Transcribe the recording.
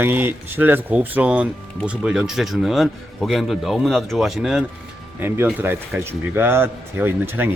굉장히 실내에서 고급스러운 모습을 연출해주는 고객님들 너무나도 좋아하시는 ambient light까지 준비가 되어 있는 차량이죠.